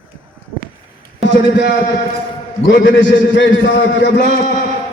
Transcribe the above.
শরীফের গদিনিশিন পীর সাহেব কেবলা।